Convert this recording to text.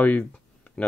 You know,